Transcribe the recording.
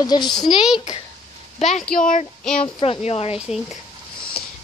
There's a snake, backyard, and front yard, I think.